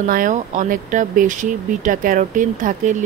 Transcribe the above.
তুলনায়ও অনেকটা বেশি beta carotene থাকে।